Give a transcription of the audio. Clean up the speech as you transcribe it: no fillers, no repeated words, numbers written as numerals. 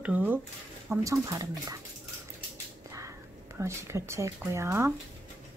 엄청 바릅니다. 자, 브러쉬 교체했고요.